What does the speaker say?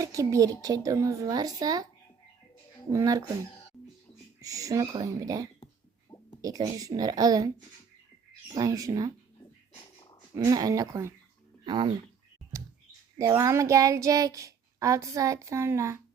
Ki bir kedonuz varsa bunları koyun. Şunu koyun bir de. İlk önce şunları alın. Koyun şunu. Bunu önüne koyun. Tamam mı? Devamı gelecek. 6 saat sonra.